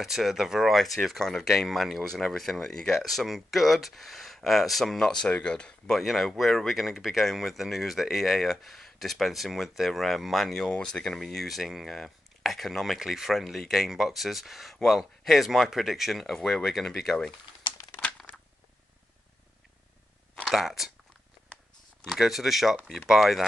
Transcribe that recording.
At the variety of kind of game manuals and everything that you get. Some good, some not so good. But, you know, where are we going to be going with the news that EA are dispensing with their manuals? They're going to be using economically friendly game boxes. Well, here's my prediction of where we're going to be going. That. You go to the shop, you buy that.